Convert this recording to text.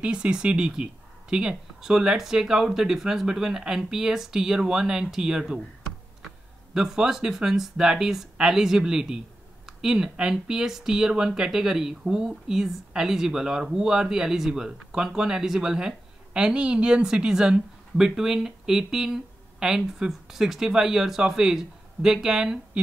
CCD की, ठीक है। So let's check out the difference between NPS tier 1 and tier 2. The first difference, that is eligibility. In NPS tier 1 category, who is eligible or who are the eligible? कौन कौन eligible है? Any Indian citizen between 18 and 65 years of age, they can